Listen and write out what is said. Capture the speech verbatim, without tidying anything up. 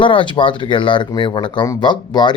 ராஜ் பார்த்துட்டு எல்லாருக்குமே வணக்கம். வக்ஃப் வாரிய.